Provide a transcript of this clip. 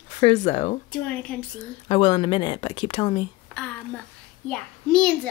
For Zoe. Do you want to come see? I will in a minute, but keep telling me. Yeah. Me and Zoe.